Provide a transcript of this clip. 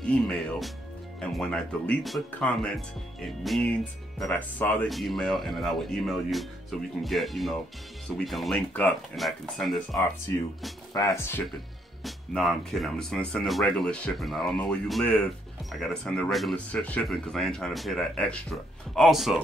email. And when I delete the comment, it means that I saw the email, and then I will email you so we can get, you know, so we can link up and I can send this off to you fast shipping. No, I'm kidding. I'm just gonna send the regular shipping. I don't know where you live. I gotta send the regular shipping because I ain't trying to pay that extra. Also,